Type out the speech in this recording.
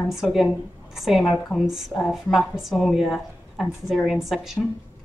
So again, the same outcomes for macrosomia and cesarean section.